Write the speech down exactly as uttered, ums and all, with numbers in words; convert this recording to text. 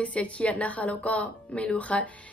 เสียเครียดนะคะ แล้วก็ไม่รู้ค่ะ